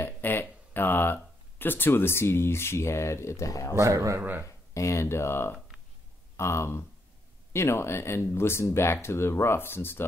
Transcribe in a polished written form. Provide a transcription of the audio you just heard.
And just two of the CDs she had at the house. Right. And, you know, and listened back to the roughs and stuff.